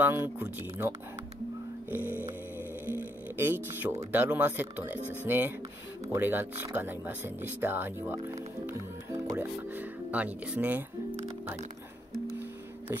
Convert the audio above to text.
番くじの、H 賞だるまセットのやつですね。これがしかなりませんでした、兄は。うん、これ、兄ですね。兄。そ